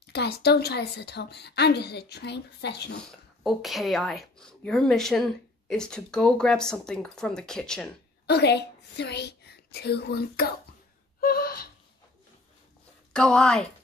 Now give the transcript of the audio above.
Guys, don't try this at home. I'm just a trained professional. Okay, I. Your mission is to go grab something from the kitchen. Okay, 3, 2, 1, go. Go, I.